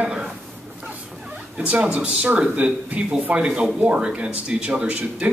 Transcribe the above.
It sounds absurd that people fighting a war against each other should